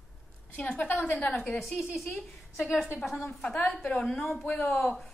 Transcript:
Si nos cuesta concentrarnos, que de sí, sí, sí, sé que lo estoy pasando fatal, pero no puedo.